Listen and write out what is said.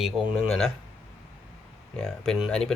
อีกองค์นึงอะนะ เนี่ยเป็นอันนี้เป็น